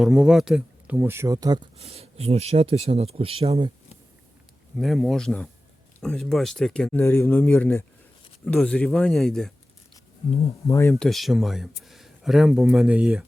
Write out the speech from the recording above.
Нормувати, тому що отак знущатися над кущами не можна. Ось бачите, яке нерівномірне дозрівання йде. Ну, маємо те, що маємо. Рембо в мене є.